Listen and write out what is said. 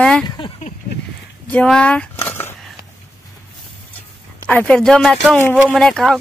जमा। और फिर जो मैं कहूँ वो मैंने कहा।